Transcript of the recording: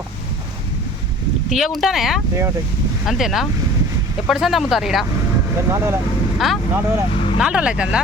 తీయగుంటానయా? అంతేనా? ఎప్పటి సంది అమ్ముతారు ఈడ? 4 రోజులు. 4 రోజులు అవుతుందా?